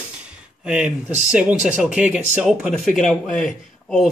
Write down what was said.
As I say, once SLK gets set up and I figure out all of